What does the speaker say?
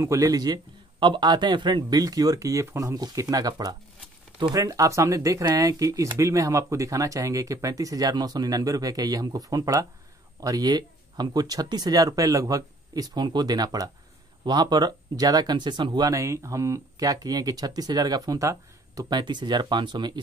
को ले लीजिए। अब आते हैं फ्रेंड बिल की ओर कि ये फोन हमको कितना का पड़ा। तो फ्रेंड आप सामने देख रहे हैं कि इस बिल में हम आपको दिखाना चाहेंगे कि 35,999 रुपये का ये हमको फोन पड़ा और ये हमको 36,000 रुपये लगभग इस फोन को देना पड़ा। वहाँ पर ज़्यादा कंसेशन हुआ नहीं। हम क्या किए कि 36,000 का फ़ोन था तो 35,500 में इस।